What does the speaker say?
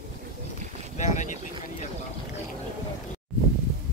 Де гранітний кар'єр там?